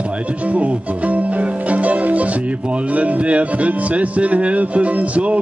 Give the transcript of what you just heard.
Zweite Strophe. Sie wollen der Prinzessin helfen, so.